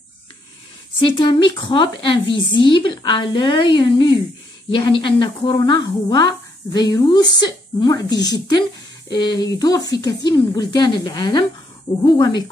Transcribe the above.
C'est un microbe invisible à l'œil nu، يعني أن كورونا هو فيروس معدي جدا يدور في كثير من بلدان العالم وهو ما.